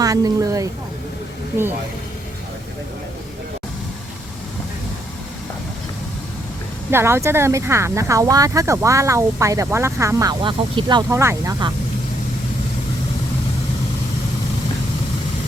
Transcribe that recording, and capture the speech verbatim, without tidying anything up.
มาณหนึ่งเลย นี่ เดี๋ยวเราจะเดินไปถามนะคะ ว่าถ้าเกิดว่าเราไปแบบว่าราคาเหมาอะเขาคิดเราเท่าไหร่นะคะ